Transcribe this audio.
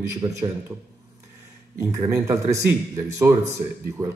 15%. Incrementa altresì le risorse di cui al